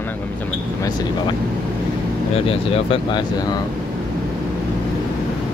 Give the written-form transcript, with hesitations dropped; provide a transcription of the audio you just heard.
那个米什么什么实力，拜拜。6点16分，8月10号。